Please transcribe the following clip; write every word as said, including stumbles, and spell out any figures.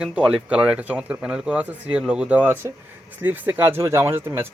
কিন্তু olive colour একটা চমৎকার প্যানেল করা আছে, সিরিয়াল লোগো দেওয়া আছে, স্লিভসে কাজ হবে, জামার সাথে ম্যাচ।